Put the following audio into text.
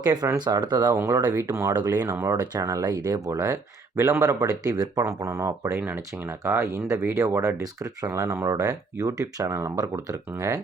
Okay friends, அடுத்ததாக உங்களோட வீட்டு மாடுகளையும் நம்மளோட சேனலில் இதே போல் விளம்பரப்படுத்தி விற்பனை பண்ணணும் அப்படின்னு நினச்சிங்கனாக்கா இந்த வீடியோவோட டிஸ்கிரிப்ஷனில் நம்மளோட YouTube channel number கொடுத்துருக்குங்க.